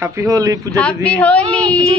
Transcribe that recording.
Happy Holi Puja Happy Holi.